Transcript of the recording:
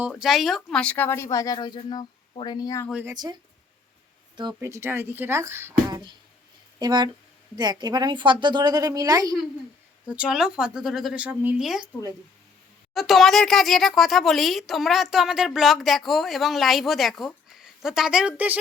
যাই হোক, মাসকাবারি বাজার ওই জন্য করে নেওয়া হয়ে গেছে। তো পেটিটা ওইদিকে রাখ। আর এবার দেখ, এবার আমি ফদ্দ ধরে ধরে মিলাই। তো চলো ফদ্দ ধরে ধরে সব মিলিয়ে তুলে দিই। তো তোমাদের কাছে এটা কথা বলি, তোমরা তো আমাদের ব্লগ দেখো এবং লাইভও দেখো, তো তাদের উদ্দেশ্যে।